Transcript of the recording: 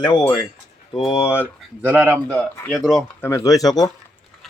લેવો હોય તો જલારામ એગ્રો તમે જોઈ શકો.